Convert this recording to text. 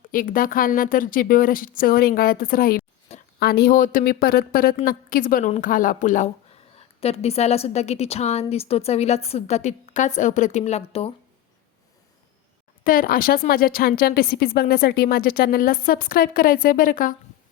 एकदा खाल ना तर जिभेवर अशी चव रेंगाळतच राहील. आणि हो, तुम्ही परत परत नक्कीच बनवून खाला पुलाव. तर दिसायलासुद्धा किती छान दिसतो, चवीलासुद्धा तितकाच अप्रतिम लागतो. तर अशाच माझ्या छान छान रेसिपीज बघण्यासाठी माझ्या चॅनलला सबस्क्राईब करायचं आहे बरं का.